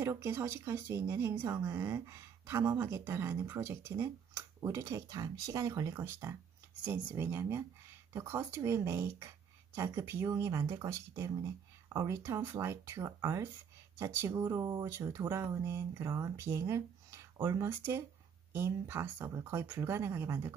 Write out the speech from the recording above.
새롭게 서식할 수 있는 행성을 탐험하겠다라는 프로젝트는 would take time, 시간이 걸릴 것이다. Since, 왜냐하면 the cost will make, 자, 그 비용이 만들 것이기 때문에 a return flight to Earth, 자, 지구로 돌아오는 그런 비행을 almost impossible, 거의 불가능하게 만들.